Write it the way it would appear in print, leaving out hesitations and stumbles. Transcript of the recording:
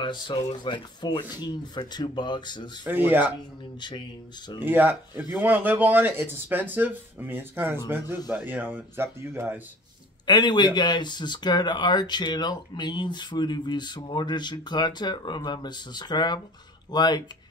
So it was like 14 for two boxes, 14 and change. So yeah, if you want to live on it, it's expensive. I mean, it's kind of expensive, but you know, it's up to you guys. Anyway, guys, subscribe to our channel, Maine's Food Reviews, for more interesting content. Remember, subscribe, like,